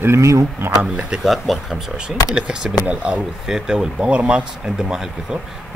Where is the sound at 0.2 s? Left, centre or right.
Right.